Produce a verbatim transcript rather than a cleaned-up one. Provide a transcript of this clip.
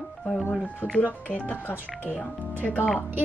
얼굴을 부드럽게 닦아줄게요. 제가